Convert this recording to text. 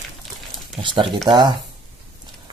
Daster kita.